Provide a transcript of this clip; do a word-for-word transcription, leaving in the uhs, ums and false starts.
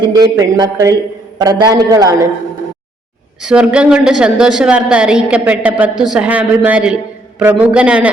പെൺമക്കളിൽ പ്രധാനികളാണ്. സ്വർഗം കൊണ്ട് സന്തോഷവാർത്ത അറിയിക്കപ്പെട്ട പത്തു സ്വഹാബിമാരിൽ പ്രമുഖനാണ്.